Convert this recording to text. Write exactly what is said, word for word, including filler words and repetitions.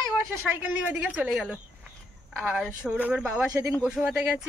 ও সে cycle নিয়ে ওইদিকে চলে গেল। আর সৌরভের বাবা সেদিন গোসবাতে গেছে।